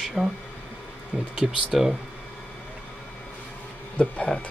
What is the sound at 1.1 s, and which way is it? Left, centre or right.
Speech, right.